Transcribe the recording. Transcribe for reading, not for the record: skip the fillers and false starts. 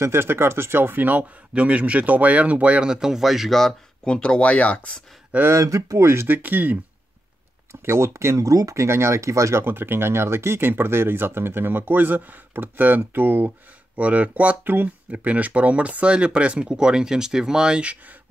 Portanto, esta carta especial final deu mesmo jeito ao Bayern. O Bayern então vai jogar contra o Ajax. Depois daqui, que é outro pequeno grupo, quem ganhar aqui vai jogar contra quem ganhar daqui, quem perder é exatamente a mesma coisa. Portanto, ora, 4, apenas para o Marselha. Parece-me que o Corinthians teve mais.